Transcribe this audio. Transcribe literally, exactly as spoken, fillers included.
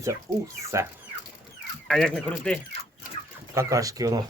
Усе. А як не крути, какашки воно.